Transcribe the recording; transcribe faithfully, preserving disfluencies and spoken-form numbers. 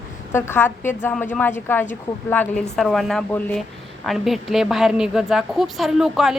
तर खात पेत जा, म्हणजे माझी काळजी खूप लागलेली सर्वांना. बोलले आणि भेटले, बाहेर निघत जा. खूप सारे लोक आले.